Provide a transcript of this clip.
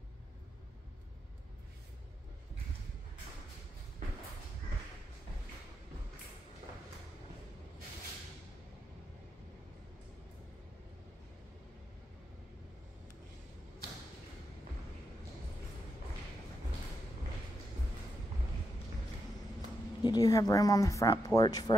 You do have room on the front porch for